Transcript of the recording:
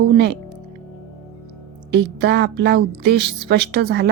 नये. एकदा आपला उद्देश स्पष्ट झाला.